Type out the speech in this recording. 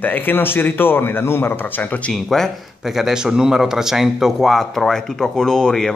E che non si ritorni dal numero 305, perché adesso il numero 304 è tutto a colori e